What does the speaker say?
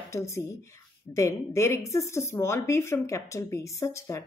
Capital C, then there exists a small b from capital B such that